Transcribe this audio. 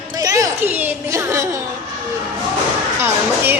ไม่ได้กินค่ะ เมื่อกี้